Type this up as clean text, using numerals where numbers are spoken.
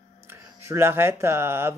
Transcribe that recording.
Je l'arrête à